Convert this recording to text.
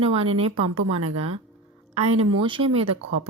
వానినే పంపుమనగా ఆయన మోషే మీద కోప.